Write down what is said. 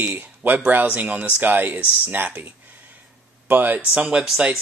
Web browsing on this guy is snappy. But some websites